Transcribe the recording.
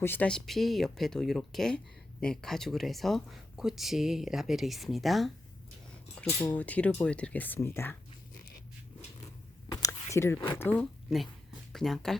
보시다시피 옆에도 이렇게 네, 가죽을 해서 코치 라벨이 있습니다. 그리고 뒤를 보여드리겠습니다. 뒤를 봐도 네, 그냥 깔.